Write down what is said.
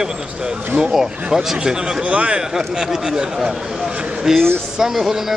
Будемо ставити. Ну о, бачите? На Миколая. І саме головне.